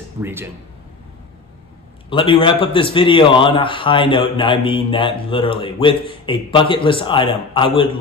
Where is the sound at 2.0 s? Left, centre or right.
Centre.